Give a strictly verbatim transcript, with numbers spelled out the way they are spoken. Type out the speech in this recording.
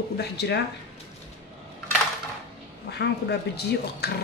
Ku dhex jiraa. Waxaan ku dhaha bajiye oo.